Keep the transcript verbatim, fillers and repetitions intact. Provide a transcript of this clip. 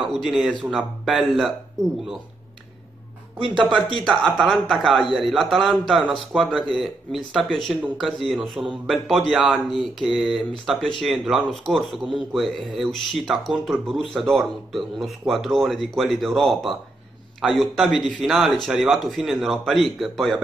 Udinese una bel uno. Quinta partita, Atalanta-Cagliari. L'Atalanta è una squadra che mi sta piacendo un casino, sono un bel po' di anni che mi sta piacendo. L'anno scorso comunque è uscita contro il Borussia Dortmund, uno squadrone di quelli d'Europa. Agli ottavi di finale ci è arrivato fino in Europa League, poi vabbè.